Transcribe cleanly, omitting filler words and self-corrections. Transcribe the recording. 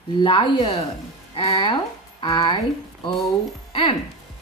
Lion. L-I-O-N.